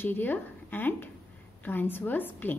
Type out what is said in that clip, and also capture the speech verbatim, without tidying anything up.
Posterior and transverse plane.